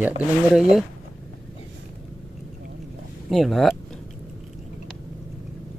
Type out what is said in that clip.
Ya geuning ngeureuyeuh. Nila.